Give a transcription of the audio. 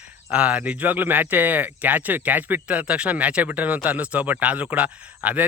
ನಿಜವಾಗ್ಲೂ ಮ್ಯಾಚೇ catch catch ಬಿಟ್ಟ ತಕ್ಷಣ ಮ್ಯಾಚೇ ಬಿಟ್ರೇನೋ ಅಂತ ಅನ್ನಿಸ್ತು. ಬಟ್ ಆದರೂ ಕೂಡ ಅದೇ.